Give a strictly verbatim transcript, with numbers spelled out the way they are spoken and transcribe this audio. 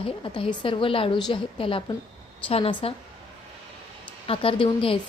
आता हे सर्व लाडू जे आहेत त्याला आपण छान असा आकार देऊन घ्यायचा.